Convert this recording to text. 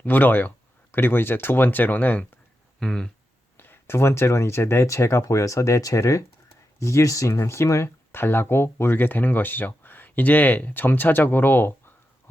울어요. 그리고 이제 두 번째로는 이제 내 죄가 보여서 내 죄를 이길 수 있는 힘을 달라고 울게 되는 것이죠. 이제 점차적으로.